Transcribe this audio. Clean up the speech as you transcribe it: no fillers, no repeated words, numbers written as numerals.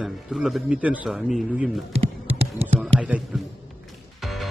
Tru lo badminton, so mi lukim na em olsem highlight blo mi.